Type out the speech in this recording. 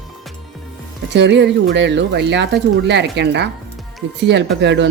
ചെറിയൊരു ചൂടേ ഉള്ളൂ, വല്ലാത്ത ചൂടിൽ അരയ്ക്കണ്ട, മിക്സി ചിലപ്പോൾ കേട്.